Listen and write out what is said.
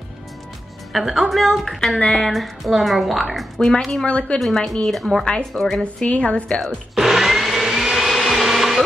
Of the oat milk, and then a little more water. We might need more liquid, we might need more ice, but we're gonna see how this goes.